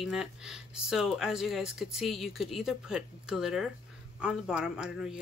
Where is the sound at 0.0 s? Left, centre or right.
Centre.